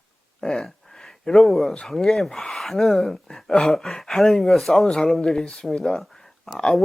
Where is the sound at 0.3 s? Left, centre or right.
Centre.